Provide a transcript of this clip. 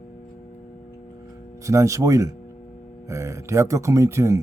지난 15일 대학교 커뮤니티는